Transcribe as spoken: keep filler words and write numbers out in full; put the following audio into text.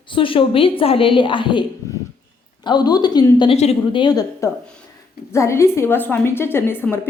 सुशोभित झालेले आहे. अवधूत चिंतन श्री गुरुदेव दत्त. झालेली सेवा स्वामींच्या चरणी समर्पित.